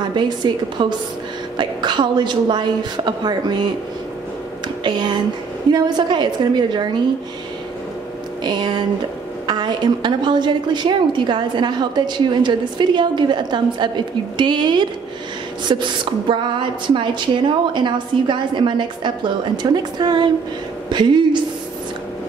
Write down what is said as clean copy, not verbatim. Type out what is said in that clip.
Basic post like college life apartment, and you know, it's okay. It's gonna be a journey, and I am unapologetically sharing with you guys, and I hope that you enjoyed this video. Give it a thumbs up if you did. Subscribe to my channel, and I'll see you guys in my next upload. Until next time, peace.